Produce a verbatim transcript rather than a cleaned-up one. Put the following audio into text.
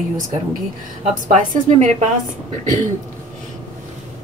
Use करूँगी। अब spices में मेरे पास।